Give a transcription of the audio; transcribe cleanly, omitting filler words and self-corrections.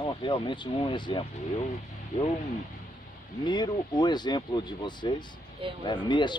Realmente um exemplo. Eu miro o exemplo de vocês, né? Me